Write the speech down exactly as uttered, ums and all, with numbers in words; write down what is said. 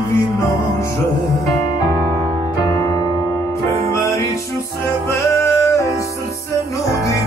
Nože. Prevarit ću sebe, srce nudi.